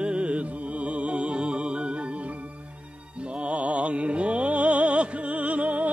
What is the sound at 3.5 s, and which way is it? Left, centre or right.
Music, right.